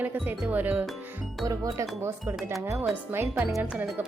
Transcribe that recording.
எங்களுக்கு சேர்த்து ஒரு ஒரு ஃபோட்டோக்கு போஸ் கொடுத்துட்டாங்க. ஒரு ஸ்மைல் பண்ணுங்கன்னு சொன்னதுக்கு.